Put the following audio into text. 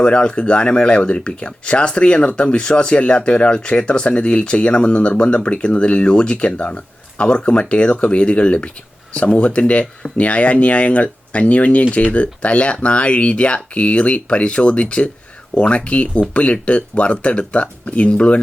ഒരാൾക്ക് ഗാനമേള അവതരിപ്പിക്കാം. ശാസ്ത്രീയ നൃത്തം വിശ്വാസിയല്ലാത്ത ഒരാൾ ക്ഷേത്രസന്നിധിയിൽ ചെയ്യണമെന്ന് നിർബന്ധം പിടിക്കുന്നതിൽ ലോജിക്ക് എന്താണ്? അവർക്ക് മറ്റേതൊക്കെ വേദികൾ ലഭിക്കും? സമൂഹത്തിന്റെ ന്യായാന്യായങ്ങൾ അന്യോന്യം ചെയ്ത് തല നാഴിര കീറി പരിശോധിച്ച് ഉണക്കി ഉപ്പിലിട്ട് വറുത്തെടുത്ത ഇൻഫ്ലുവൻസർ.